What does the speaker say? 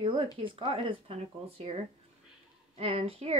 You look, he's got his pentacles here. And here.